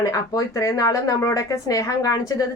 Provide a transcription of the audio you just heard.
അപ്പോൾ ഇത്രയും നാളും നമ്മളോടൊക്കെ സ്നേഹം കാണിച്ചത്.